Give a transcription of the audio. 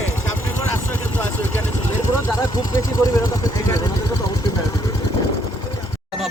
সামনে আশ্রয় কেন্দ্র আছে, ওইখানে চলে। এরপরে যারা খুব বেশি গরিব, এরা তো আপনি চিনবেন, ওনাদেরকে তো অবশ্যই priority দিবেন।